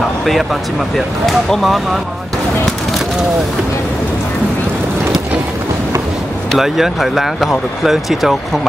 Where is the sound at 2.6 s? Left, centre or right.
Centre.